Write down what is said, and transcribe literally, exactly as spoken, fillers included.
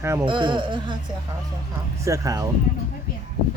ห้าโมงครึ่ง เออเออเออเสื้อขาวเสื้อขาว เสื้อขาว หนูค่อยเปลี่ยน